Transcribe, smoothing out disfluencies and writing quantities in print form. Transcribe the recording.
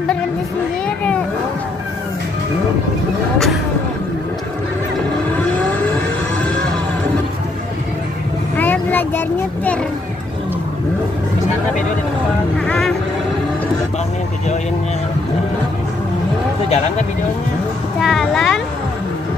Berhenti sendiri. Ayo belajar nyetir. Ke sana video di depan. Depannya videoinnya. Itu jalan kan videonya? Jalan.